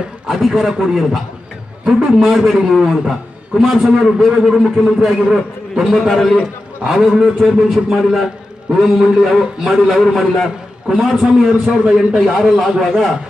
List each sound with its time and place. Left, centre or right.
0.3 s a man's voice: centre
2.2 s a man's voice: centre
4.6 s a man's voice: centre
5.9 s a man's voice: centre
6.3 s a man's voice: centre
11.6 s a man's voice: centre
12.5 s a man's voice: centre